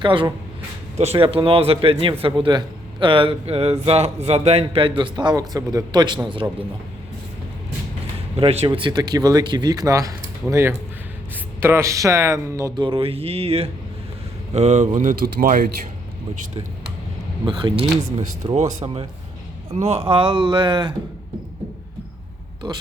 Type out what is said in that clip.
Кажу, то, що я планував за 5 днів, це буде за день 5 доставок, це буде точно зроблено. До речі, оці такі великі вікна, вони страшенно дорогі. Вони тут мають, бачите, механізми з тросами. Ну, але то,